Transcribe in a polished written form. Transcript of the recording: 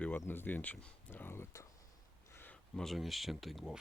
Ładne zdjęcie, ale to marzenie ściętej głowy.